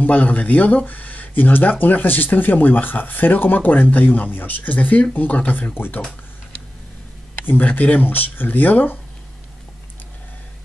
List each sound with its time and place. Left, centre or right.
0.0 s speech: left
7.4 s speech: left